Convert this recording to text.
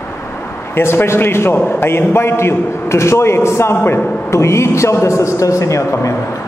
Especially so, I invite you to show example to each of the sisters in your community.